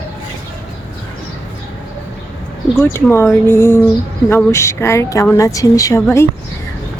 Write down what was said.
Good morning, নমস্কার, কেমন আছেন সবাই?